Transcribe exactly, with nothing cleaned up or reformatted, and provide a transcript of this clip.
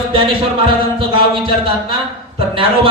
ज्ञानेश्वर महाराजांचं गाव विचारतात ना, तर ज्ञानोबा.